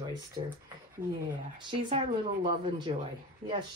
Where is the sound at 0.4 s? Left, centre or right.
Right.